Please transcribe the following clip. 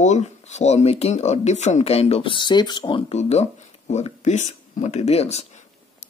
Hole for making a different kind of shapes onto the workpiece materials.